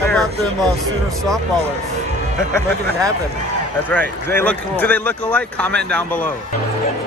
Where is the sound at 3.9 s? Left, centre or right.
Centre.